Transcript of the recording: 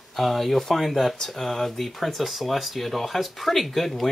You'll find that the Princess Celestia doll has pretty good